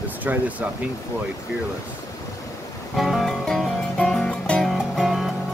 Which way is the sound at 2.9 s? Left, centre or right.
Centre.